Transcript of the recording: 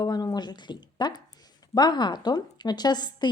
Житлі. Так? Багато частин.